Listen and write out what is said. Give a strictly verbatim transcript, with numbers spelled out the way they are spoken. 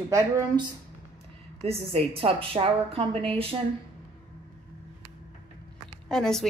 Bedrooms. This is a tub shower combination. And as we